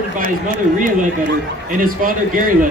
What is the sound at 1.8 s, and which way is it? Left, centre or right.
Speech, right.